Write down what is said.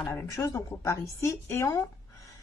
La même chose, donc on part ici et on